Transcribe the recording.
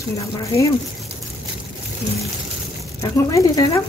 Bismillahirrahmanirrahim. Rangup di dalam.